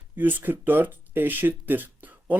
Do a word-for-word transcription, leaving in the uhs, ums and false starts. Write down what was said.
yüz kırk dört eşittir.